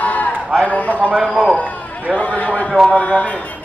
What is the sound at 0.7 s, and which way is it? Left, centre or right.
Speech, left.